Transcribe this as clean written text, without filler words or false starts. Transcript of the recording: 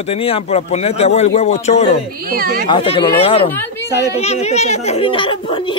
Tenían para ponerte a vos el huevo choro. Hasta que lo lograron. ¿Sabe con quién estoy pensando yo?